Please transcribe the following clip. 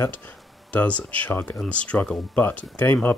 Does chug and struggle, but GameHub